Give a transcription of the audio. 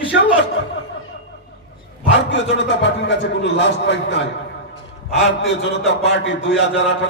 কিসের last fight? ভারতীয় জনতা পার্টির কাছে কোনো লাস্ট ফাইট নাই। ভারতীয় জনতা পার্টি 2018।